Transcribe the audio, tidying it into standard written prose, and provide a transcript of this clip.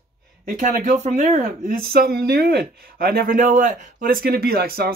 And kind of go from there. It's something new, and I never know what it's going to be like. So I'm